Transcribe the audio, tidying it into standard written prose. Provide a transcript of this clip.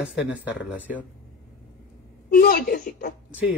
En esta relación. No, Jessica. Sí.